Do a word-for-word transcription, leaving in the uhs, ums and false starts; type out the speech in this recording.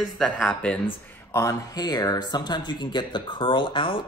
That happens on hair, sometimes you can get the curl out.